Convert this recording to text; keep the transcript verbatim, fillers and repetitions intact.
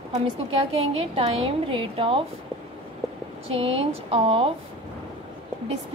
हम इसको क्या कहेंगे? Time rate of change of.